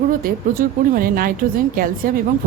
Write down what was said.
গুঁড়োতে প্রচুর পরিমাণে nitrogen, calcium এবং